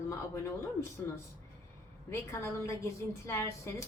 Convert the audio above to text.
Abone olur musunuz? Ve kanalımda gezintilerseniz.